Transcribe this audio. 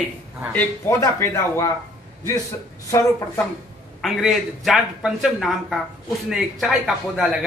एक पौधा पैदा हुआ जिस सर्वप्रथम अंग्रेज जॉर्ज पंचम नाम का, उसने एक चाय का पौधा लगा।